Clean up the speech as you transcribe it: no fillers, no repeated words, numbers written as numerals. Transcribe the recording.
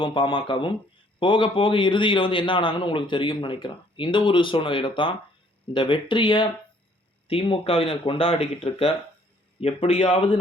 பாமகவும் போக போக இறுதியில் வந்து என்ன ஆனாங்கன்னு உங்களுக்கு தெரியும்னு நினைக்கிறேன். இந்த ஒரு சூழ்நிலையில தான் இந்த வெற்றியை திமுகவினர் கொண்டாடிக்கிட்டு இருக்க, எப்படியாவது.